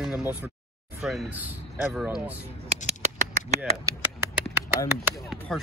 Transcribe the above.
The most friends ever on this. Yeah. I'm partial.